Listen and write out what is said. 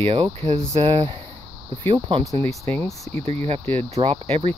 Because the fuel pumps in these things, either you have to drop everything.